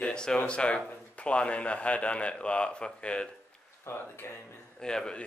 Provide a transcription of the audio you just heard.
It's also planning ahead, isn't it? Like, fucking. It's part of the game, yeah. Yeah, but.